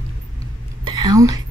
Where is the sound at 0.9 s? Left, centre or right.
Centre.